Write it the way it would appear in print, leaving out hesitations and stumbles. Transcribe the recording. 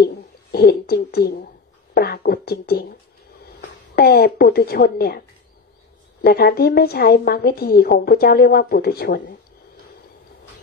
เห็นจริงๆ ปรากฏจริงๆ แต่ปุถุชนเนี่ย นะคะที่ไม่ใช้มรรควิธีของพระเจ้าเรียกว่าปุถุชน